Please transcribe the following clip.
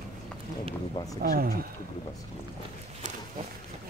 No grubasek, szybciutko grubasku.